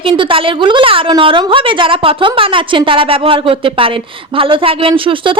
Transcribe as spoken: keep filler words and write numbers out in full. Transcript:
কিন্তু তালের গুলগুলো আরও নরম হবে। যারা প্রথম বানাচ্ছেন তারা ব্যবহার করতে পারেন। ভালো থাকবেন, সুস্থ।